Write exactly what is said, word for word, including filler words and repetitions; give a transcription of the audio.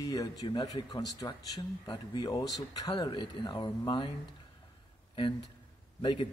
A geometric construction, but we also color it in our mind and make it.